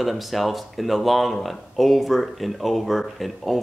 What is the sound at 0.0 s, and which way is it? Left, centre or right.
Speech, centre.